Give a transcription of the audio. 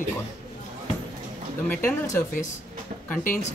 The maternal surface contains